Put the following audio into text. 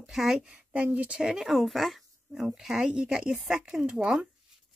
Okay, then you turn it over. Okay, you get your second one.